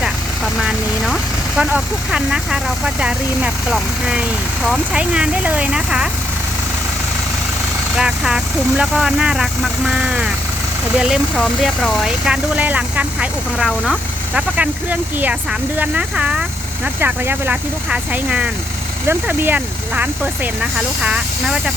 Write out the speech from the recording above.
จะประมาณนี้เนาะก่อนออกทุกคันนะคะ เราก็จะ remap กล่องให้ พร้อมใช้งานได้เลยนะคะ ราคาคุ้มแล้วก็น่ารักมากๆ ทะเบียนเล่มพร้อมเรียบร้อย การดูแลหลังการขายอู่ของเราเนาะรับประกันเครื่องเกียร์ 3 เดือนนะคะ นับจากระยะเวลาที่ลูกค้าใช้งาน เรื่องทะเบียน1,000,000%นะคะ ลูกค้าไม่ว่าจะ